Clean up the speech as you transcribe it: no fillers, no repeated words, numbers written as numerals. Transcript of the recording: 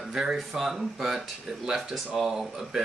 Very fun, but it left us all a bit